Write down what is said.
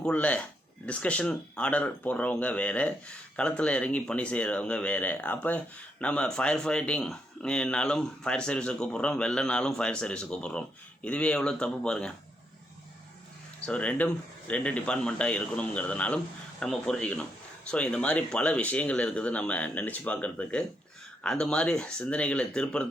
உள்ள discussion order போடுறவங்க வேறு, களத்தில் இறங்கி பணி செய்கிறவங்க வேறு. அப்போ நம்ம ஃபயர் ஃபைட்டிங்னாலும் ஃபயர் சர்வீஸை கூப்பிட்றோம், வெள்ளனாலும் ஃபயர் சர்வீஸை கூப்பிட்றோம். இதுவே எவ்வளோ தப்பு பாருங்கள். ஸோ ரெண்டும் ரெண்டு டிபார்ட்மெண்ட்டாக இருக்கணுங்கிறதுனாலும் நம்ம புரிஞ்சிக்கணும். ஸோ இந்த மாதிரி பல விஷயங்கள் இருக்குது நம்ம நினச்சி பார்க்குறதுக்கு. அந்த மாதிரி சிந்தனைகளை திருப்புறதுக்கு.